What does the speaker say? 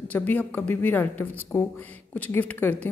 जब भी आप कभी भी रिलेटिव्स को कुछ गिफ्ट करते हैं।